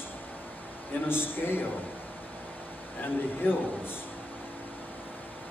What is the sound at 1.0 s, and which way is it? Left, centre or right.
Speech, left.